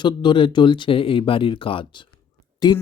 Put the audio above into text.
ধরে চলছে এই বাড়ির কাজ। তিন।